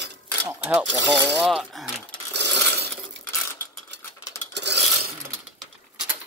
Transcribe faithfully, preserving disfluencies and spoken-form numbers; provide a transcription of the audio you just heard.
Don't help a whole lot.